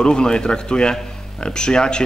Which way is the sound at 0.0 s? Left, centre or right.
Left.